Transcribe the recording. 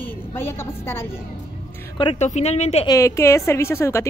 Vaya a capacitar a alguien. Correcto. Finalmente, ¿qué es Servicios Educativos?